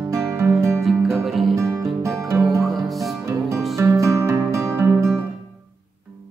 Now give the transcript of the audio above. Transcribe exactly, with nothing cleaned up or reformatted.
В декабре меня кроха сносит.